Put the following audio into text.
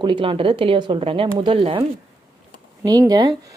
குளிக்கலான்றதை தெளிவாக சொல்கிறாங்க. முதல்ல நீங்கள்